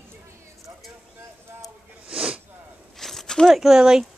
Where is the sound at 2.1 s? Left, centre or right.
Centre.